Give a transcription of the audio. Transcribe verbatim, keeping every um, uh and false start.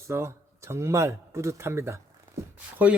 정말 뿌듯합니다. 코일.